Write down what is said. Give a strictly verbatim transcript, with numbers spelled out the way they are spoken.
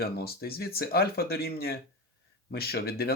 І звідси альфа дорівнює. Ми що, від дев'яноста?